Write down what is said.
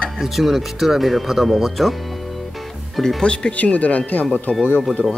이 친구는 귀뚜라미를 받아 먹었죠? 우리 퍼시픽 친구들한테 한번 더 먹여보도록.